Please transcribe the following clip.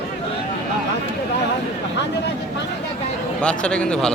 বাচ্চাটা কিন্তু ভালো।